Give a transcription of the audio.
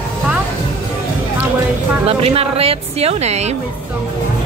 La prima reazione.